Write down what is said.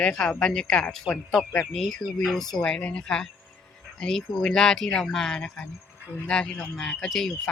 เลยค่ะ บรรยากาศฝนตกแบบนี้คือวิวสวยเลยนะคะ อันนี้พูลวิลล่าที่เรามานะคะพูลวิลล่าที่เรามาก็จะอยู่ฝั่ง